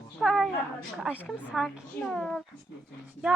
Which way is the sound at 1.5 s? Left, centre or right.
Centre.